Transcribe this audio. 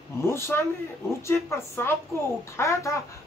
मूसा ने ऊंचे पर सांप को उठाया था।